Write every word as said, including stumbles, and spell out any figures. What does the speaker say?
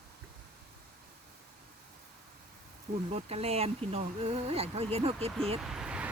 หุ่นรถกระแลนพี่น้องเอ้ยอยากเขาเห็นเขาเก็บเห็ด